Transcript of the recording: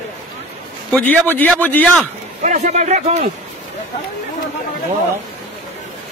पुज्जी गेआ, पुज्जी गेआ, पुज्जी गेआ।